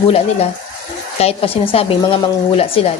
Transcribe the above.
Hula nila, kahit pa sinasabing mga manghuhula sila.